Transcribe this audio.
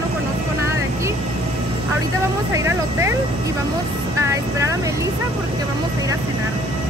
No conozco nada de aquí. Ahorita vamos a ir al hotel y vamos a esperar a Melissa porque vamos a ir a cenar.